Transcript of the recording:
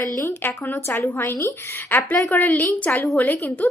Link এখনও চালু হয়নি। অ্যাপ্লাই করার লিঙ্ক চালু হলে কিন্তু